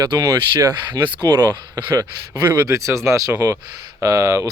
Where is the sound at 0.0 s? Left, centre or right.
Right.